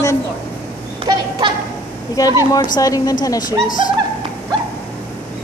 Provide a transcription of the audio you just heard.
Than Come here, come. You gotta be more exciting than tennis shoes.